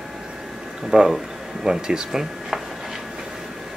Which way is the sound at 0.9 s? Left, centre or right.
Centre.